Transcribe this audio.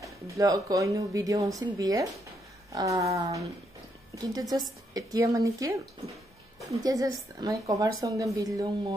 Vlog oinu video ngomsin biye. Kintu just etiya mane ki, etiya just mane cover song dém bidung.